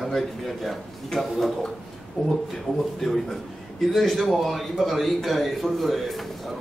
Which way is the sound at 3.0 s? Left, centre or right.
Centre.